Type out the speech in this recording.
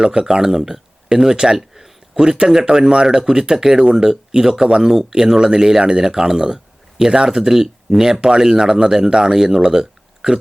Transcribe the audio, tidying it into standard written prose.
ഒക്കെ കാണുന്നുണ്ട്. എന്ന് വെച്ചാൽ കുരുത്തം കെട്ടവന്മാരുടെ കുരുത്തക്കേട് കൊണ്ട് ഇതൊക്കെ വന്നു എന്നുള്ള നിലയിലാണ് ഇതിനെ കാണുന്നത്. യഥാർത്ഥത്തിൽ നേപ്പാളിൽ നടന്നത് എന്താണ് എന്നുള്ളത്.